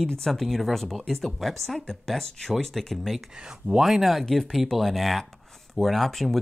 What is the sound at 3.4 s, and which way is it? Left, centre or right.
Speech, centre.